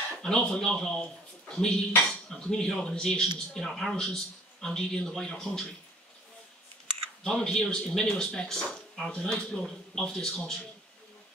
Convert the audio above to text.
An awful lot of committees and community organisations in our parishes and indeed in the wider country. Volunteers in many respects are the lifeblood of this country.